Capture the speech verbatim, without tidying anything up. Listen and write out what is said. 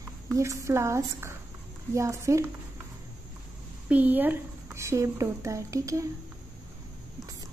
ये फ्लास्क या फिर पियर शेप्ड होता है, ठीक है।